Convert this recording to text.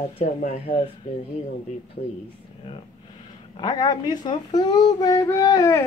I tell my husband, he gonna be pleased. Yeah. I got me some food, baby.